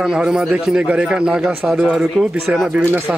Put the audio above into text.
स्थानहरूमा देखिने गरेका नागा साधुहरूको विषयमा विभिन्न।